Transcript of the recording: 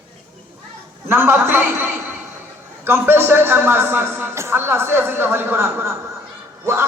Number three, compassion and mercy. Allah says in the Holy Quran,